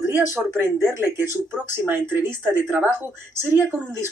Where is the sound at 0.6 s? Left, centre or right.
Right.